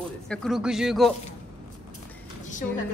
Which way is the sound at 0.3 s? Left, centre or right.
Centre.